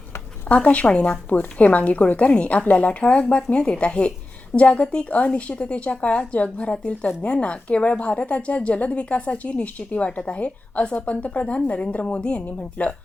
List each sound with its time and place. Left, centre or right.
0.4 s a woman's voice: left
1.3 s a woman's voice: left
12.8 s speech: left